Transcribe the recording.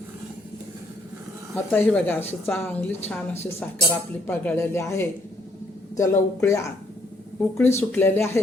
आता हे बघा, अशी चांगली छान अशी साखर आपली पगळलेली आहे. त्याला उकळी सुटलेली आहे.